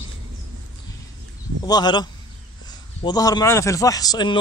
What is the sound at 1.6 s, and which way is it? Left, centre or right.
A man's voice, centre.